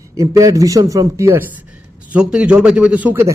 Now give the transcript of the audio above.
Impaired vision from tears, চোখ থেকে জল বাইতে বাইতে চোখে।